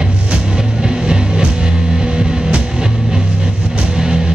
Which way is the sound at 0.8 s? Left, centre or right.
Right.